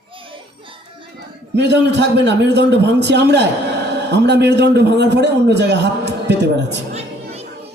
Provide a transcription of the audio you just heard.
মেরুদণ্ড থাকবে না। মেরুদণ্ড ভাঙছি আমরাই, আমরা মেরুদণ্ড ভাঙার পরে অন্য জায়গায় হাত পেতে বেড়াচ্ছি।